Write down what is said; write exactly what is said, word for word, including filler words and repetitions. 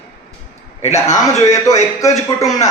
એટલે આમ જોઈએ તો એક જ કુટુંબના.